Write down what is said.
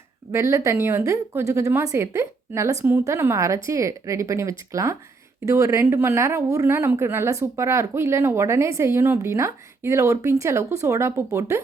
வெள்ளை தண்ணியை வந்து கொஞ்சம் கொஞ்சமாக சேர்த்து நல்லா ஸ்மூத்தாக நம்ம அரைச்சி ரெடி பண்ணி வச்சுக்கலாம். இது ஒரு 2 மணி நேரம் ஊறுனா நமக்கு நல்லா சூப்பராக இருக்கும். இல்லைன்னா உடனே செய்யணும் அப்படின்னா இதில் ஒரு பிஞ்ச் அளவுக்கு சோடாப்பு போட்டு.